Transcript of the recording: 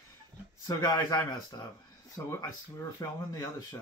So guys, I messed up. So we were filming the other show.